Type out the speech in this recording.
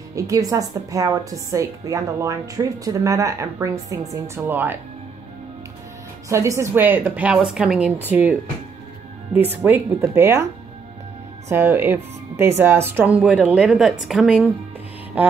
It gives us the power to seek the underlying truth to the matter and brings things into light. So this is where the power's coming into this week with the bear. So if there's a strong word, a letter that's coming,